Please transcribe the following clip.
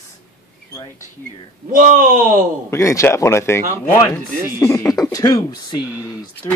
Right here. Whoa! We're getting Chap one, I think. 1 CD, 2 CDs, 3.